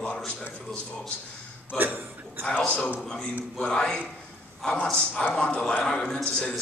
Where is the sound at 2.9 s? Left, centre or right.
Centre.